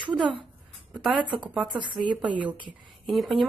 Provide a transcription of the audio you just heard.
Чудо пытается купаться в своей поилке и не понимает.